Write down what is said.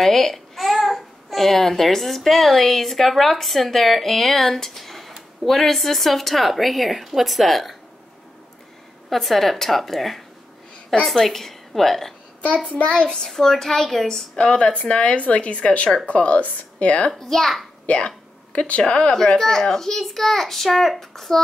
Right? And there's his belly. He's got rocks in there. And what is this up top right here? What's that? What's that up top there? That's like what? That's knives for tigers. Oh, that's knives? Like he's got sharp claws. Yeah? Yeah. Yeah. Good job, Raphael. He's got sharp claws.